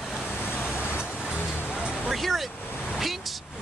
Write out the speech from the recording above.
We're here at Pink's.